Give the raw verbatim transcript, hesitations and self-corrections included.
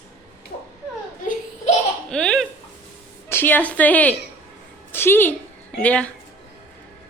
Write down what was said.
हम्म? छी असतं हे, छी द्या.